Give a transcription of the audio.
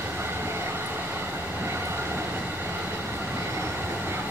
(no speech)